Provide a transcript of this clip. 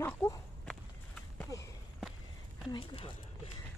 Ako. Oh my God.